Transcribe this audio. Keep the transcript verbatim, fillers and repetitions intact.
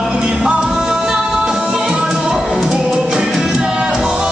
마음이 아파요. 오 그대.